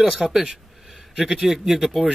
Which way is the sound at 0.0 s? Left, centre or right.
Centre.